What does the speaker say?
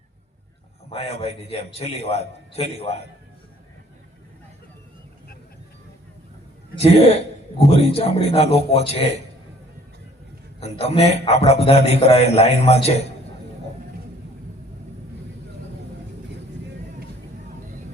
માયાભાઈની જેમ છેલ્લી વાત, છેલ્લી વાત. જે ગોરી ચામડીના લોકો છે અને તમે આપણા બધા દીકરા એ લાઈનમાં છે.